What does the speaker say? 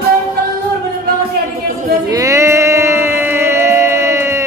Telur, bener banget ya adik yang sebelah sini. Yeay.